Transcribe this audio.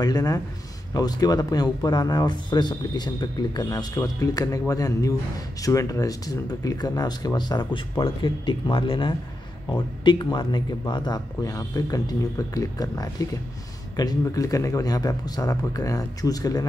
पढ़ लेना है और उसके बाद आपको यहाँ ऊपर आना है और फ्रेश एप्लीकेशन पे क्लिक करना है। उसके बाद क्लिक करने के बाद यहाँ new student registration पे क्लिक करना है। उसके बाद सारा कुछ पढ़ के टिक मार लेना है और टिक मारने के बाद आपको यहाँ पे कंटिन्यू पे क्लिक करना है, ठीक है। कंटिन्यू पे क्लिक करने के बाद यहाँ पे आपको सारा आपको चूज़ कर लेना है।